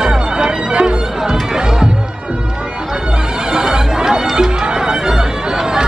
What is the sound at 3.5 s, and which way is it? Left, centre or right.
Music, right.